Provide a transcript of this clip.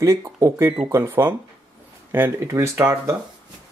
Click OK to confirm and it will start the.